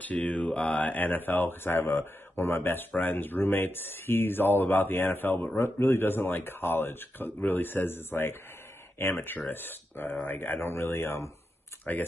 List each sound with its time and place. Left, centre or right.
0.0 s mantra: left
0.8 s speech: left
3.0 s speech: left
5.6 s speech: left
11.8 s speech: left